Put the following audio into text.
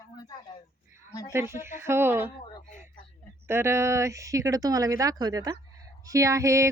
तर हो, तर इकडं तुम्हाला मी दाखवते आता. ही आहे.